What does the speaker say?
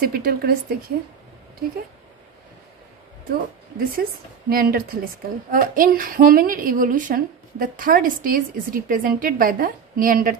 Occipital crest देखिए, ठीक है। तो this is Neanderthal skull. In hominid evolution the third stage is represented by the Neanderthal.